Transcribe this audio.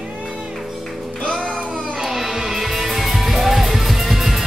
Oh!